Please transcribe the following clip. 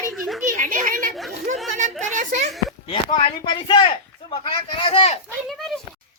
જિંદગી હેડે હેડે ભેંસનું જ કનક કરે છે. એ તો આલી પડી છે, શું બખાડા કરે છે?